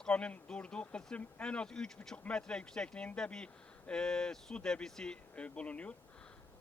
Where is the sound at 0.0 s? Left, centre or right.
Centre.